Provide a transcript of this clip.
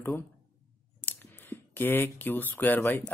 To K Q square by